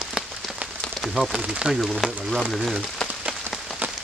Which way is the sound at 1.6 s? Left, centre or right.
Right.